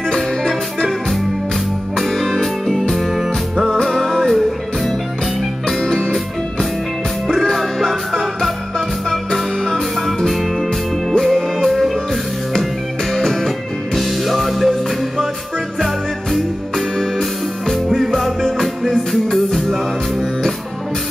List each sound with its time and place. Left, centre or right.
0.5 s music: centre
5.9 s music: centre
7.5 s music: centre
9.3 s music: centre
15.8 s music: centre